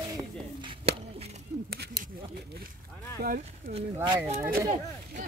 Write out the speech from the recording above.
লাগে।